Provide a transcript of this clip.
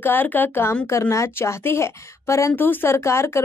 सरकार का काम करना चाहते हैं, परंतु सरकार।